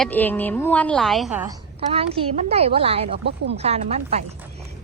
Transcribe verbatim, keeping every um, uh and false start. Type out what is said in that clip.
เองนี่ม่วนหลายค่ะ ทั้งๆที่มันได้บ่หลายดอกบ่คุ้มค่าน้ำมันไป